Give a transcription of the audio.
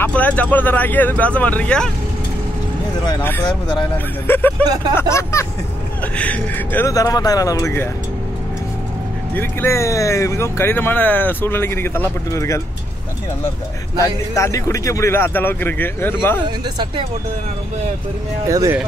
40,000 சம்பளம் தராங்க, எதுவும் பேச மாட்டீங்க? தருவாங்க 40,000 தராங்களா? எதுவும் தர மாட்டாங்களா நம்மளுக்கு? இருக்குலே மிகவும் கடினமான சூழ்நிலைக்கு நீங்க தள்ளப்பட்டுள்ளீர்கள். தண்ணி நல்லா இருக்கா? தண்ணி குடிக்க முடியல, அந்த அளவுக்கு இருக்கு. வேணுமா? இந்த சட்டையை போட்டது நான் ரொம்ப பெருமையா. எது?